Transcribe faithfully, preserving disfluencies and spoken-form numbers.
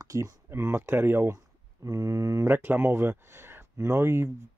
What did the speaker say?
materiał mm, reklamowy. No i